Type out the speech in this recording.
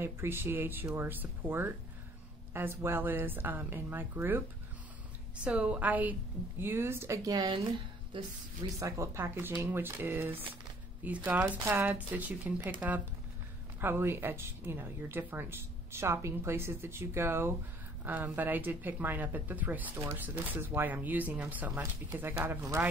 I appreciate your support as well as in my group. So I used again this recycled packaging, which is these gauze pads that you can pick up probably at, you know, your different shopping places that you go. But I did pick mine up at the thrift store, so this is why I'm using them so much, because I got a variety.